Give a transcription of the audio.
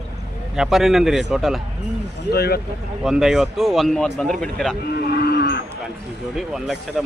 ವ್ಯಾಪಾರ ಏನಂದ್ರಿ ಟೋಟಲ್? 1.50. 1.50, 1.30 ಬಂದ್ರೆ ಬಿಡ್ತೀರಾ. ಫ್ರೆಂಡ್ಸ್, ಈ ಜೋಡಿ 1 ಲಕ್ಷದ.